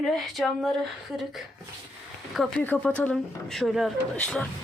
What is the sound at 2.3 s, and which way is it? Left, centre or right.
Speech, centre.